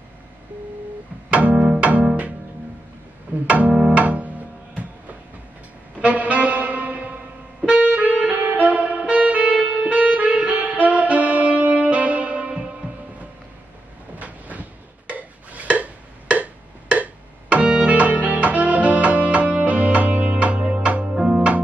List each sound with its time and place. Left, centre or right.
1.3 s music: right
3.4 s music: right
6.0 s music: right
8.4 s saxophone: right
12.8 s music: right
14.1 s a sound: right
16.9 s music: right
21.1 s music: centre